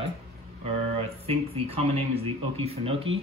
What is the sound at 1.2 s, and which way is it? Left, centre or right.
Speech, centre.